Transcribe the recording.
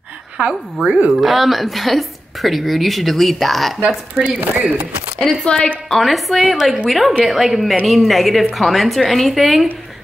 How rude. That's pretty rude. You should delete that. That's pretty rude. And it's like, honestly, like we don't get like many negative comments or anything.